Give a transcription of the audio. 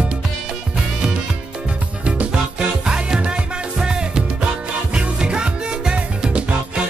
I and I man say, music of the day.